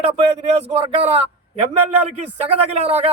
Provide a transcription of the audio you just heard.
75 నియోజకవర్గాల ఎమ్మెల్యేలకి సెగదగిలేలాగా.